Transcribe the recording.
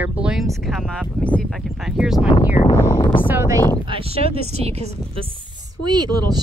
Their blooms come up. Let me see if I can find, here's one here. So I showed this to you because of the sweet little